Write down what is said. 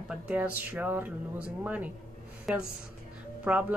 But they're sure losing money. Because problem.